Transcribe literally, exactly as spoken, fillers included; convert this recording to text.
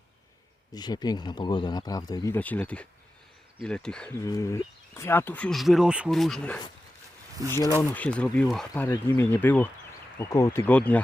Dzisiaj piękna pogoda, naprawdę. Widać, ile tych, ile tych yy, kwiatów już wyrosło różnych. Zielono się zrobiło. Parę dni mnie nie było. Około tygodnia.